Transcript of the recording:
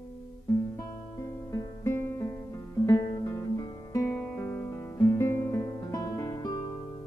(no speech)